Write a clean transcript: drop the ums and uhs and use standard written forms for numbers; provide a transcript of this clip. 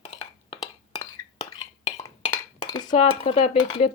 Bir saat kadar beklet.